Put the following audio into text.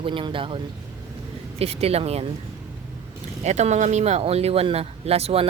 Niyang dahon. 50 lang yan. Eto mga mima, only one na. Last one.